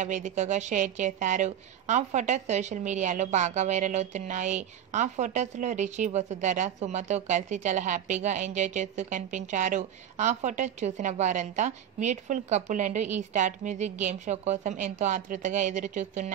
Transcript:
వేదికగా షేర్ చేశారు. ఆ ఫొటోస్ సోషల్ మీడియాలో బాగా వైరల్ అవుతున్నాయి. ఆ ఫొటోస్లో రిషి వసుధర సుమతో కలిసి చాలా హ్యాపీగా ఎంజాయ్ చేస్తూ కనిపించారు. ఆ ఫొటోస్ చూసిన వారంతా beautiful couple and ఈ start music game show కోసం ఎంతో ఆతృతగా ఎదురు చూస్తున్నారు.